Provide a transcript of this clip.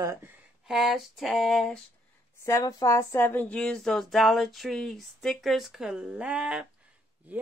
Hashtag 757 use those Dollar Tree stickers collab.